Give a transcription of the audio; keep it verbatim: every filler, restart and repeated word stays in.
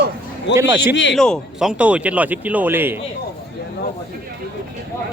เจ็ดร้อยสิบกิโลสองตัวเจ็ดร้อยสิบกิโลเลย